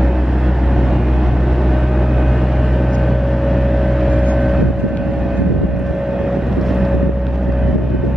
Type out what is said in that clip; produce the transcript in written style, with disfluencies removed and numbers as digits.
(no speech)